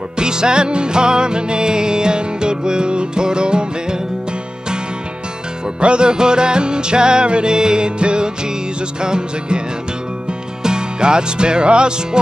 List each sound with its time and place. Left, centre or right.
0.2 s music: right
5.8 s music: right
10.6 s music: right